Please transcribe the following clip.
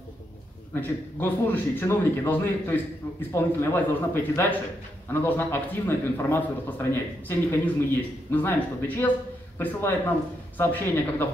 Значит, госслужащие, чиновники должны, то есть исполнительная власть должна пойти дальше, она должна активно эту информацию распространять. Все механизмы есть. Мы знаем, что ДЧС присылает нам сообщения, когда